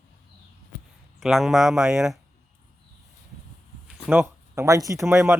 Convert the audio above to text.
กำลังมาใหม่นะ โน่ ต้องបាញ់ស៊ីថ្មីមក។